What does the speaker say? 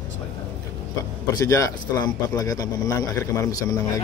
Pak, Persija setelah 4 laga tanpa menang, akhir kemarin bisa menang lagi.